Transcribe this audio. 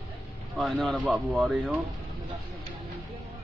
هاي هنا أنا باع بواريهم.